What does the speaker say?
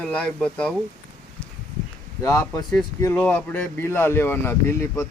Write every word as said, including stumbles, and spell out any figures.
Live બતાવું. આ પચીસ કિલો આપણે બીલા લેવાના, બીલી.